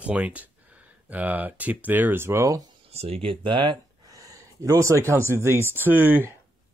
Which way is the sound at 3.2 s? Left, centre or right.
Right.